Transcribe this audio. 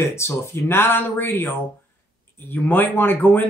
So if you're not on the radio, you might want to go in.